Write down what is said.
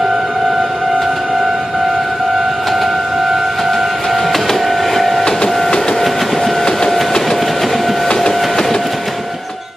(no speech)